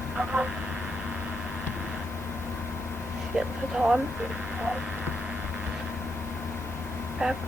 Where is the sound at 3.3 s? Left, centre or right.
Centre.